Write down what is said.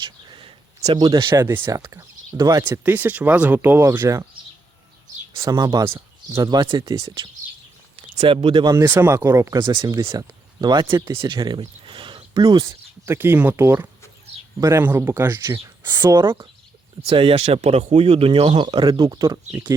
Це буде ще десятка. 20 тисяч у вас готова вже сама база. За 20 тисяч. Це буде вам не сама коробка за 70. 20 тисяч гривень. Плюс такий мотор. Беремо, грубо кажучи, 40. Це я ще порахую до нього редуктор, який.